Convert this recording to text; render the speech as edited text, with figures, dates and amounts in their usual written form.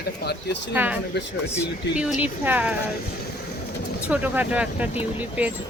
একটা পার্টি এসেছিল। হ্যাঁ। ওখানে বেশ টিউলিপ। টিউলিপ, হ্যাঁ, ছোটোখাটো একটা টিউলিপের।